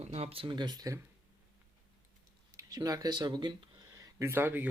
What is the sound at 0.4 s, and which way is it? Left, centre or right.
Speech, right.